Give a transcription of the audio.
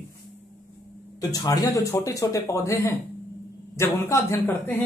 तो झाड़ियां जो छोटे छोटे पौधे हैं, जब उनका अध्ययन करते हैं।